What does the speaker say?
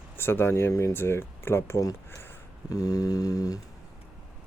W sedanie między klapą.